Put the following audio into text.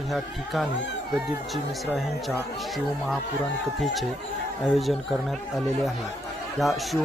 ह्या ठिकाणी प्रदीपजी मिश्रा यांच्या शिवमहापुराण कथेचे आयोजन करण्यात आलेले आहे. या शिव.